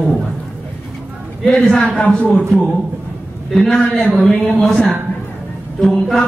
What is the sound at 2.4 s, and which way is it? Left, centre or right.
A woman's voice, centre.